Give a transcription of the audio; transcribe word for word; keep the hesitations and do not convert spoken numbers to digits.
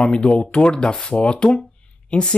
Nome do autor da foto. Em